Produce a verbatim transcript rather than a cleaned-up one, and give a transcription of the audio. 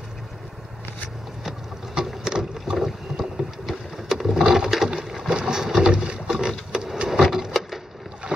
(no speech)